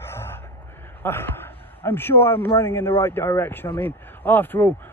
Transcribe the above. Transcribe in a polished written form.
I'm sure I'm running in the right direction. I mean, after all,